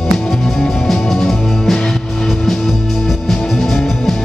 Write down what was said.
(no speech)